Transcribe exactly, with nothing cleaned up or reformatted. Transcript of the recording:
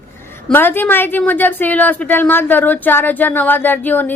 મળતી માહિતી મુજબ, સિવિલ હોસ્પિટલમાં દરરોજ ચાર હજાર નવા દર્દીઓની.